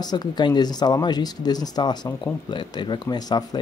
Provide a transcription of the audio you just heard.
Basta clicar em desinstalar Magisk, desinstalação completa. Ele vai começar a